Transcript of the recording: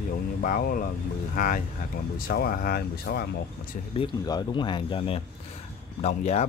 Ví dụ như báo là 12 hoặc là 16A2, 16A1, mình sẽ biết mình gửi đúng hàng cho anh em. Đồng giá.